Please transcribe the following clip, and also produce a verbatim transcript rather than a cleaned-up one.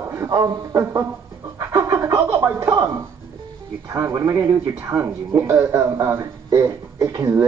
Um, how about my tongue? Your tongue? What am I gonna do with your tongue, Junior? Uh, um, uh, it, it can